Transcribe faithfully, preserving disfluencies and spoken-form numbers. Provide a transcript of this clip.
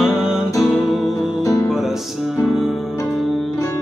Coração.